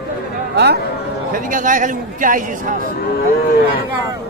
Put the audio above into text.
হ্যাঁ, সেদিকে যায় খালি উঠে আইছি শ্বাস।